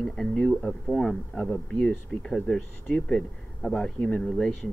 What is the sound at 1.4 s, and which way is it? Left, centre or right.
Speech, centre.